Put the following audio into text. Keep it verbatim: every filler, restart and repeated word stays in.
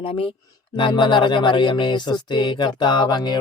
നന്മ നിറഞ്ഞ മറിയമേ സ്വസ്തി, കർത്താവ് അങ്ങയുടെ.